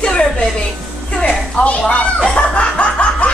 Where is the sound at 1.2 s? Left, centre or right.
Left.